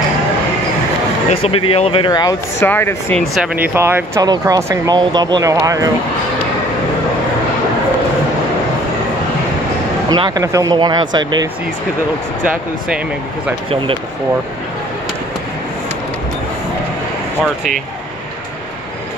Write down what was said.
This will be the elevator outside of Scene 75, Tuttle Crossing Mall, Dublin, Ohio. I'm not going to film the one outside Macy's because it looks exactly the same and because I filmed it before. RT.